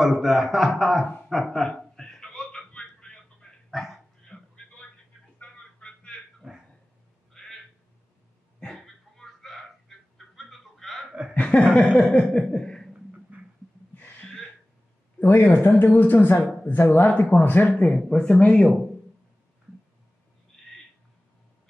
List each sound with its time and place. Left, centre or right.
0.0 s a man's voice: centre
1.3 s a sound: centre
3.7 s dog: centre
5.4 s a sound: centre
6.5 s dog: centre
7.3 s a sound: centre
11.3 s chuckle: left
11.7 s a woman's voice: left
12.0 s chuckle: centre
14.2 s a sound: centre
15.1 s speech: left
15.5 s a woman's voice: left
17.9 s speech: centre